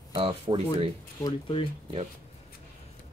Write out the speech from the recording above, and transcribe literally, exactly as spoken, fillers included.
Uh, forty-three. forty-three? Yep.